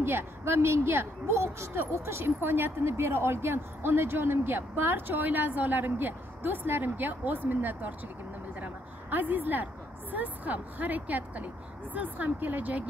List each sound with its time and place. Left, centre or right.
0.0 s a woman's voice: right
8.5 s a sound: right
10.1 s speech: right